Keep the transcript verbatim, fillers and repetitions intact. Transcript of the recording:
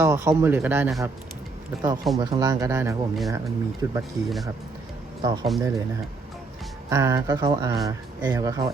ต่อคอมไว้เลยก็ได้นะครับ แล้วต่อคอมไว้ข้างล่างก็ได้นะครับผมนี่นะฮะมันมีจุดบัตรคีย์นะครับ ต่อคอมได้เลยนะฮะ R ก็เข้า R L ก็เข้า